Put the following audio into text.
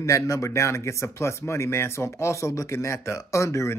That number down and get some plus money, man. So I'm also looking at the under in